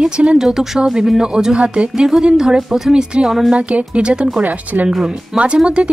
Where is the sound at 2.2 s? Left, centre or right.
Centre.